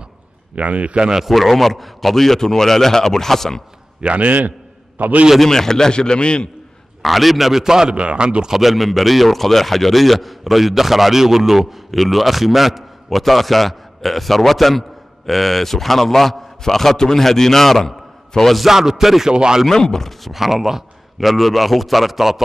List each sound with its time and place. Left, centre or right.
0.6 s speech: right
1.3 s a man's voice: centre
4.0 s speech: right
4.3 s a sound: right
5.4 s a man's voice: centre; by 6.5 s left
7.0 s a man's voice: centre
7.6 s a man's voice: centre
7.9 s a man's voice: right
8.5 s a man's voice: centre
18.7 s speech: centre
19.3 s a man's voice: right
19.7 s a man's voice: centre
20.1 s a man's voice: centre